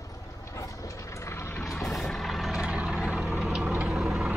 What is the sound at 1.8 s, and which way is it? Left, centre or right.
Vehicle, centre.